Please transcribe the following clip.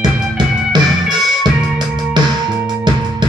(no speech)